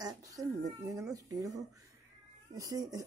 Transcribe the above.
Absolutely the most beautiful. You see, it's